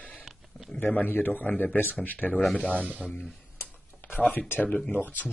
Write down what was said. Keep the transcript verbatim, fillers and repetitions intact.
Wäre man hier doch an der besseren Stelle oder mit einem ähm, Grafiktablet noch zu.